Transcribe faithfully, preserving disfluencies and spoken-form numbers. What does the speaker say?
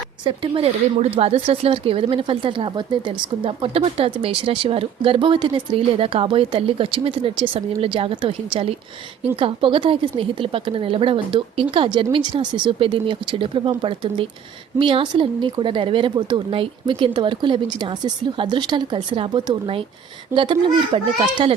September ఇరవై మూడు ద్వాదశ రాశుల వారికి ఏ విధమైన ఫలితాలు రాబోతున్నాయో తెలుసుకుందాం. మొట్టమొదటి రాశి మేషరాశి వారు. గర్భవతి అయిన స్త్రీ లేదా కాబోయే తల్లి గచ్చు మీద నడిచే సమయంలో జాగ్రత్త వహించాలి. ఇంకా పొగ తాగే స్నేహితుల పక్కన నిలబడవద్దు. ఇంకా జన్మించిన శిశువుపై దీని యొక్క చెడు ప్రభావం పడుతుంది. మీ ఆశలన్నీ కూడా నెరవేరబోతూ ఉన్నాయి. మీకు ఇంతవరకు లభించిన ఆశీస్సులు, అదృష్టాలు కలిసి రాబోతూ ఉన్నాయి. గతంలో మీరు పడిన కష్టాలు.